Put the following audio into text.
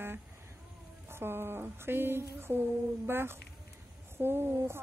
Kha, khi, khu, bakh, khu.